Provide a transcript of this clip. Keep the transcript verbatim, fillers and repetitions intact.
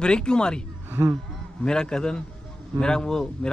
Break क्यों मारी? मेरा कज़न, मेरा वो मेरा।